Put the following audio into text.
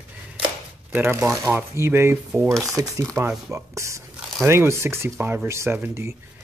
that I bought off eBay for 65 bucks. I think it was 65 or 70.